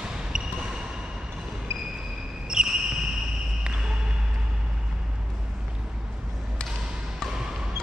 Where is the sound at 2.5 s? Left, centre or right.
Centre.